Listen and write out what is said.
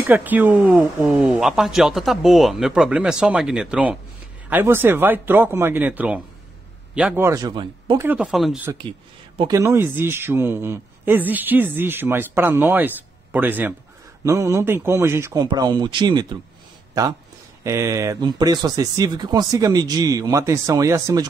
Fica que a parte alta tá boa, meu problema é só o magnetron. Aí você vai e troca o magnetron. E agora, Giovanni? Por que eu tô falando disso aqui? Porque não existe existe, mas para nós, por exemplo, não tem como a gente comprar um multímetro, tá? Um preço acessível que consiga medir uma tensão aí acima de